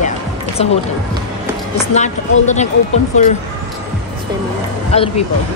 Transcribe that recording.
Yeah, it's a hotel. It's not all the time open for other people.